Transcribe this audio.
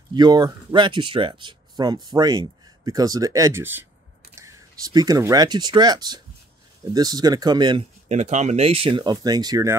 your ratchet straps from fraying because of the edges. Speaking of ratchet straps, this is going to come in a combination of things here now.